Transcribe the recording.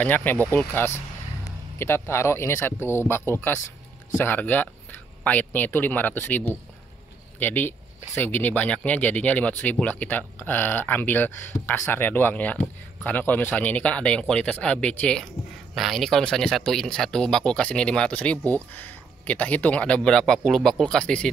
Banyaknya bak kulkas, kita taruh ini satu bak kulkas seharga pahitnya itu 500.000. Jadi segini banyaknya jadinya 500.000 lah, kita ambil kasarnya doang ya. Karena kalau misalnya ini kan ada yang kualitas A, B, C. Nah ini kalau misalnya satu bak kulkas ini 500.000, kita hitung ada berapa puluh bak kulkas di sini.